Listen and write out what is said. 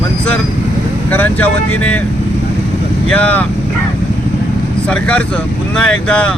मंचरकरांच्या वतीने या सरकारचं पुन्हा एकदा.